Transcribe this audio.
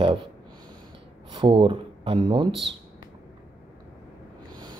Have four unknowns.